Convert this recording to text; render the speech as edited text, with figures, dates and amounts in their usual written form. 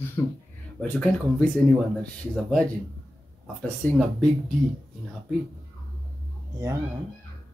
But you can't convince anyone that she's a virgin after seeing a big D in her pee. Yeah.